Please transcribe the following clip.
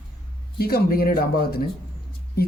ഈ കമ്പി ഇങ്ങനെ ഇടാൻ പാകത്തിന് ഈ